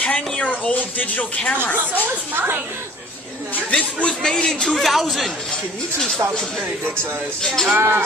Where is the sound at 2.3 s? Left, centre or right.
Right.